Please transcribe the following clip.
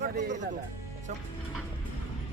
मध्ये येईल आता.